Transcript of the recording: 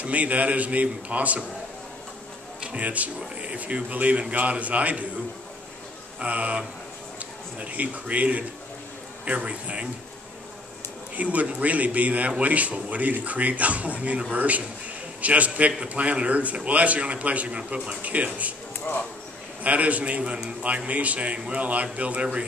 To me, that isn't even possible. It's, if you believe in God as I do, that He created everything, He wouldn't really be that wasteful, would He, to create the whole universe and just pick the planet Earth and say, well, that's the only place I'm going to put my kids. That isn't even like me saying, well, I've built every